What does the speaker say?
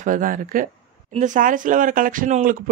தான் இருக்குது. இந்த சாரீஸில் வர கலெக்ஷன் உங்களுக்கு.